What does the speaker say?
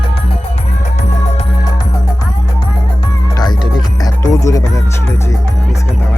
Titanic এত জোরে বাজাচ্ছিল যে আমি সেখানে দাঁড়া।